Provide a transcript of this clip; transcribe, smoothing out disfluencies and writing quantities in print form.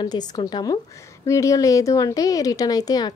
తీసుకుంటాము. వీడియో లేదు అంటే రిటర్న్ అయితే.